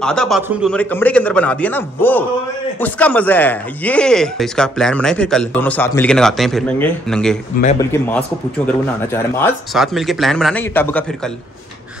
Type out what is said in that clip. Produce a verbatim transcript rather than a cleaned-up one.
आधा बाथरूम जो उन्होंने कमरे के अंदर बना दिया ना, वो उसका मजा है। ये इसका प्लान बनाए फिर कल दोनों साथ मिलके नहाते हैं फिर नंगे नंगे। मैं बल्कि मास को पूछूं अगर वो नहाना चाह रहे हैं, मास साथ मिलके प्लान बनाना ये टब का फिर कल।